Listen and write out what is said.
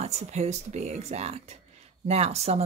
Supposed to be exact. Now, some of